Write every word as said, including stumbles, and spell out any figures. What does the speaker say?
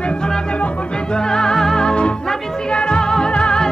Persona se può confessare, la pizzicarola.